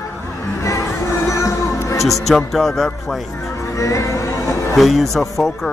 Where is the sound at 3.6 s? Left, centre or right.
Left.